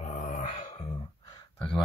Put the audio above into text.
A takhle.